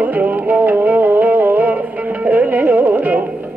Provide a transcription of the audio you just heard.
Of, ölüyorum.